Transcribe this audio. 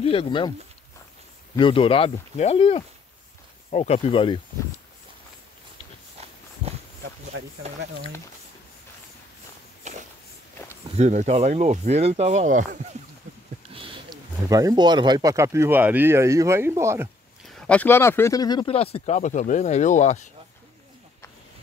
Diego mesmo. Meu Dourado. É ali, ó. Olha o Capivari. Capivari também vai longe. Viu, ele tá lá em Louveira, ele tava lá. Vai embora, vai pra Capivari aí, vai embora. Acho que lá na frente ele vira o Piracicaba também, né? Eu acho.